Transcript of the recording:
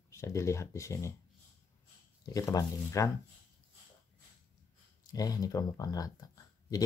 Bisa dilihat di sini. Jadi kita bandingkan. Ini permukaan rata. Jadi